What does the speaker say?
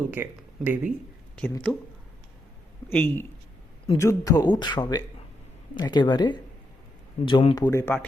দেবী কিন্তু এই যুদ্ধ উৎসবে একেবারে যমপুরে পাঠিয়ে।